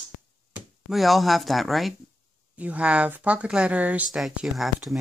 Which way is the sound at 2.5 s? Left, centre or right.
Centre.